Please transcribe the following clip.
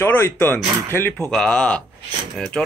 쩔어 있던 이 캘리퍼가, 예, 쩔어.